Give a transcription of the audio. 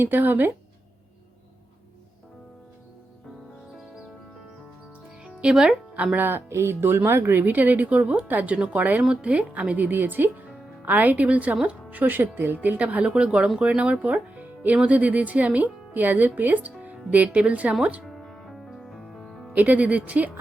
নিতে হবে। এবার আমরা এই দোলমার গ্রেভিটা রেডি করব। তার জন্য কড়াইয়ের মধ্যে আমি দিয়ে দিয়েছি 2.5 টেবিল চামচ সর্ষের তেল। তেলটা ভালো করে গরম করে নেওয়ার পর এর মধ্যে দিয়ে দিয়েছি আমি পেঁয়াজের পেস্ট 1.5 টেবিল চামচ। এটা দিয়ে দিচ্ছি।